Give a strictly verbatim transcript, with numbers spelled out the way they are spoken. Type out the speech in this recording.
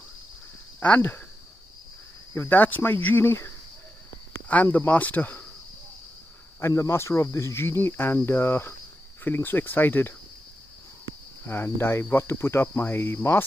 And if that's my genie, I'm the master. I'm the master of this genie, and uh, feeling so excited. And I've got to put up my mask.